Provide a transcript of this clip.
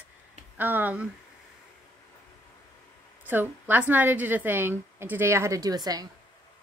So last night I did a thing, and today I had to do a thing.